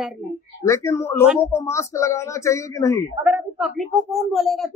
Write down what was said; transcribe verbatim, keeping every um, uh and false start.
लेकिन लोगों को मास्क लगाना चाहिए कि नहीं? अगर अभी पब्लिक को कौन बोलेगा?